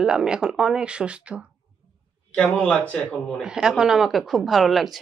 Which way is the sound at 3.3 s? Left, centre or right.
Centre.